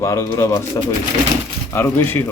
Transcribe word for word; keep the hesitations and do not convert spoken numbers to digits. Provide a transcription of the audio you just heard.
বারো জোড়া বাচ্চা হয়েছে, আরও বেশি।